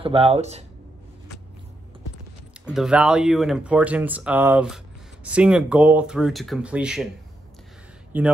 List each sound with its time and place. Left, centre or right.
0.0 s speech: centre
2.6 s speech: centre
8.1 s speech: centre